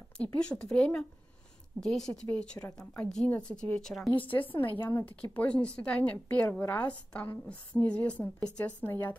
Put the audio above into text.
И пишут время 10 вечера, там, 11 вечера. Естественно, я на такие поздние свидания первый раз там с неизвестным, естественно, я